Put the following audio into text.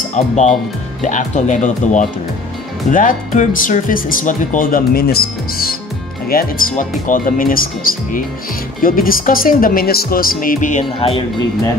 Above the actual level of the water. That curved surface is what we call the meniscus. Again, it's what we call the meniscus. Okay? You'll be discussing the meniscus maybe in higher grade level.